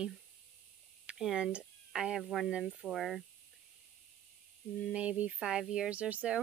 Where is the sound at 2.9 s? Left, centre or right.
Centre.